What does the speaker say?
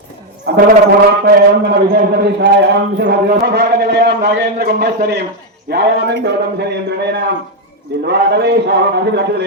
అంతర్గత పూర్వోక్తేవం విశేష నాగేంద్ర కుంభశ్వరీం వ్యాయామం దోతం శనీంద్రుడైనాం. దిల్వాటవై.